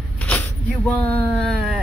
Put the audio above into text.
You want.